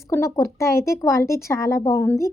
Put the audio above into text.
తీసుకున్న కుర్తా అయితే క్వాలిటీ చాలా బాగుంది.